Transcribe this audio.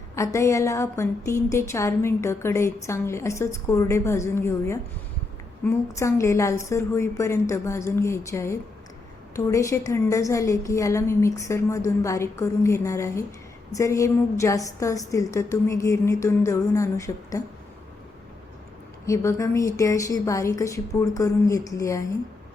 आता याला आपण 3 ते 4 मिनटं कढईत चांगले असंच कोरडे भाजून घेऊया. मूग चांगले लालसर होईपर्यंत भाजून घ्यायचे आहेत. थोडेसे थंड झाले की याला मी मिक्सरमधून बारीक करून घेणार आहे. जर हे मूग जास्त असतील तर तुम्ही गिरणीतून दळून आणू शकता. हे बघा, मी इथे अशी बारीक अशी पूड करून घेतली आहे.